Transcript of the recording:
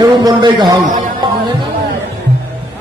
मुंडई का हाउस।